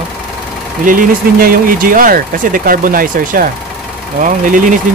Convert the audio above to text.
Nililinis din niya yung EGR kasi decarbonizer siya. No? Nililinis din.